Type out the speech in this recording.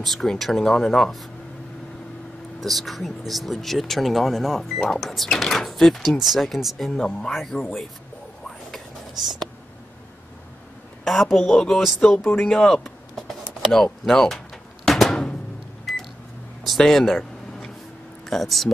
Screen turning on and off. The screen is legit turning on and off. Wow, that's 15 seconds in the microwave. Oh my goodness. Apple logo is still booting up. No, no. Stay in there. That smells.